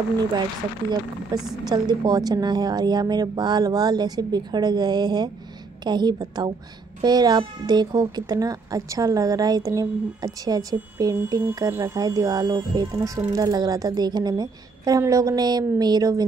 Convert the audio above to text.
नहीं बैठ सकती जब बस जल्दी पहुंचना है। और यहाँ मेरे बाल वाल ऐसे बिखर गए हैं, क्या ही बताऊँ। फिर आप देखो कितना अच्छा लग रहा है, इतने अच्छे अच्छे पेंटिंग कर रखा है दीवारों पे, इतना सुंदर लग रहा था देखने में। फिर हम लोग ने मेरो।